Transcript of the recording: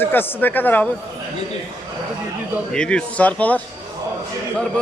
Kasası ne kadar abi? 700. 700. Sarpalar? Sarpa.